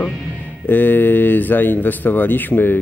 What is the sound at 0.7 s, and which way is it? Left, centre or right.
Speech, left.